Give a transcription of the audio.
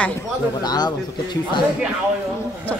យកបដាបងសុខចិត្តឈឺសាច់។ សុខ។